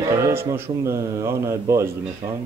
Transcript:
Tërheq më shumë ana e bajës, domethënë.